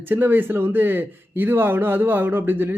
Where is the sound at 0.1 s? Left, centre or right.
Right.